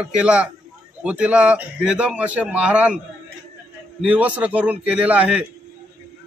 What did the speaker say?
केला व तिला बेदम असे मारहाण निर्वस्त्र करून केलेला आहे.